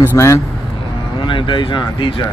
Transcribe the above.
Man. My name Dejon, DJ.